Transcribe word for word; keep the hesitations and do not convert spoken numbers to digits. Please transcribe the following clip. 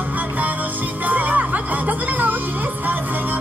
それではまずひとつめの動きです。